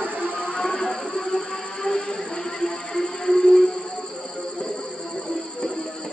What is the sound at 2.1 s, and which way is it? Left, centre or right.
Music, centre.